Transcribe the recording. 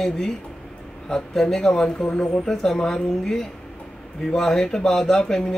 හත්වැන්නේ ගමන් කරනකොට සමහරුන්ගේ විවාහයට බාධා පැමිණෙ.